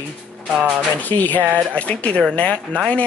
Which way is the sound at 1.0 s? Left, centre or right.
Left.